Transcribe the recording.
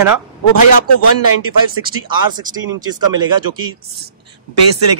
है ना, वो भाई आपको 195/60 R 16 inches का मिलेगा, जो कि बेस से लेकर।